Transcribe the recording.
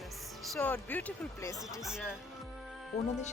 So beautiful place it is. অন্যদের।